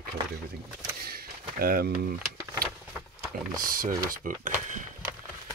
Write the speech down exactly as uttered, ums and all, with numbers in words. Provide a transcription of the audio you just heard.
Covered everything. Um, and the service book.